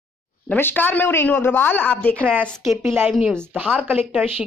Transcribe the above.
नमस्कार, मैं हूं रेणु अग्रवाल, आप देख रहे हैं SKP live news. Dhar collector Shri.